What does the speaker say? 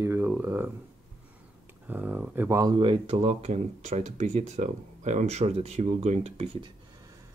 Will evaluate the lock and try to pick it. So I'm sure that he will going to pick it.